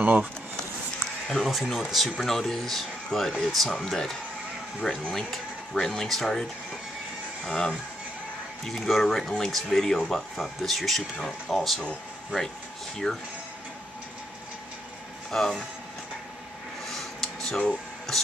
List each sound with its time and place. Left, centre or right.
0.0 s speech: right
1.2 s speech: centre
7.4 s speech: centre
13.0 s speech: centre
15.3 s speech: centre
16.8 s a sound: centre
18.1 s speech: centre